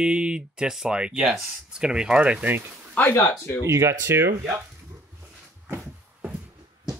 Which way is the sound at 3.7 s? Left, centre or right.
Right.